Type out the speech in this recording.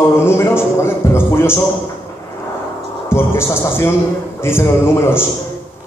Los números, ¿vale? Pero es curioso porque esta estación dice los números.